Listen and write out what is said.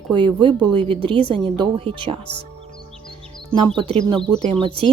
Якої ви були відрізані довгий час. Нам потрібно бути емоційно.